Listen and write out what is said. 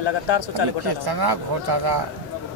लगातार शौचालय घोटाला। कितना घोटाला।